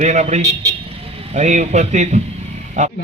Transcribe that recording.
બેન આપણી અહીં ઉપસ્થિત.